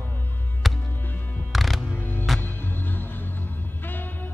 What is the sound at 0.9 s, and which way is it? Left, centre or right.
Music, left.